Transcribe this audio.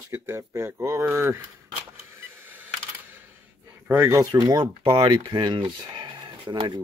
Let's get that back over. Probably go through more bobby pins than I do.